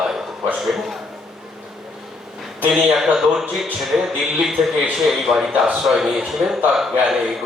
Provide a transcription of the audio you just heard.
বসেন। তিনি একটা দর্জির ছেলে, দিল্লি থেকে এসে এই বাড়িতে আশ্রয় নিয়েছিলেন। তার জ্ঞানে।